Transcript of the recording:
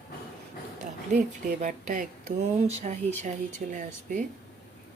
তাহলে ফ্লেভারটা একদম শাহি শাহি চলে আসবে।